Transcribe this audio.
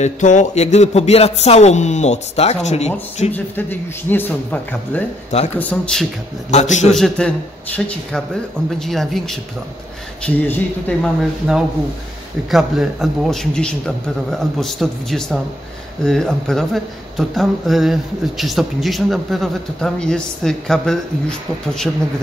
To jak gdyby pobiera całą moc, tak? Całą moc, z tym, że wtedy już nie są dwa kable, tak? Tylko są trzy kable. Dlatego, że ten trzeci kabel, on będzie na większy prąd. Czyli jeżeli tutaj mamy na ogół kable albo 80 amperowe, albo 120 amperowe, to tam, czy 150 amperowe, to tam jest kabel już potrzebny.